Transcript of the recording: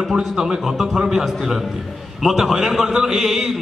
ପଡୁଛି ତମେ ଗତ ଥର ବି ଆସିଥିଲ, ଏମିତି ମତେ ହଇରାଣ କରିଥିଲ। ଏଇ।